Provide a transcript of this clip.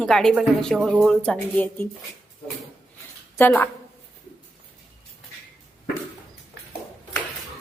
गाडी बघा कशी हळूहळू चालली आहे ती. चला.